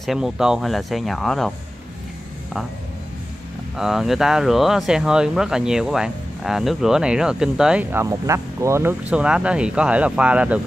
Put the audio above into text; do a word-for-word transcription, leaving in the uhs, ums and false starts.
Xe mô tô hay là xe nhỏ đâu. Đó. À, người ta rửa xe hơi cũng rất là nhiều các bạn. À, nước rửa này rất là kinh tế. À, một nắp của nước Sonax đó thì có thể là pha ra được.